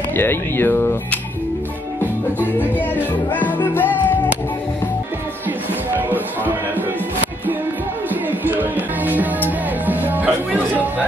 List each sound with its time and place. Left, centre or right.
0.1 s speech: left
3.0 s music: left
5.9 s music: right
8.1 s music: right